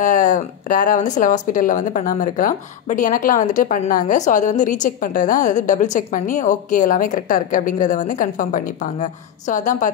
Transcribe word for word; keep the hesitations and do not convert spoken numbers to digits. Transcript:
ரேராக வந்து சில ஹாஸ்பிட்டலில் வந்து பண்ணாமல் இருக்கலாம். பட் எனக்கெலாம் வந்துட்டு பண்ணாங்க. ஸோ அது வந்து ரீசெக் பண்ணுறது தான், அதாவது டபுள் செக் பண்ணி ஓகே எல்லாமே கரெக்டாக இருக்குது அப்படிங்கிறத வந்து கன்ஃபார்ம் பண்ணிப்பாங்க. ஸோ அதான்.